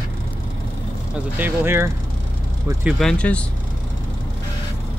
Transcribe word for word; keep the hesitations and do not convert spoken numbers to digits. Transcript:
Has a table here with two benches.